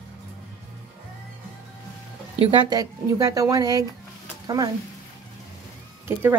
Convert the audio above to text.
You got that? You got the one egg? Come on. Get the rest.